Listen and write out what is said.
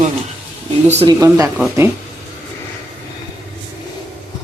बघा, दुसरी पण दाखवते.